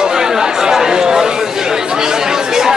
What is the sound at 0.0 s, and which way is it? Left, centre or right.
Chatter, centre.